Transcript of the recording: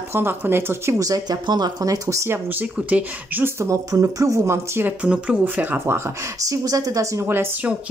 Apprendre à connaître qui vous êtes et apprendre à connaître aussi à vous écouter, justement pour ne plus vous mentir et pour ne plus vous faire avoir. Si vous êtes dans une relation qui